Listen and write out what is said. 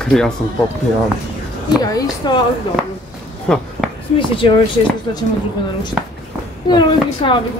Ja sam popio. I ja isto, ali dobro. Smislit ćemo još nešto što ćemo drugo naručiti. Ne, ovo je kao.